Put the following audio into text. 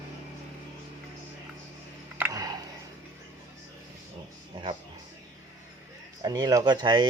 นะครับ อันนี้เราก็ใช้